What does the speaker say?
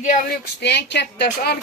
Ideal lyuks degan kattasi.